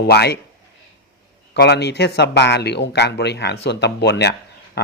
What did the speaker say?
ไว้ กรณีเทศบาลหรือองค์การบริหารส่วนตำบลเนี่ย